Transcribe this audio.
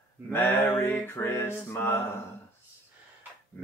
Merry Christmas.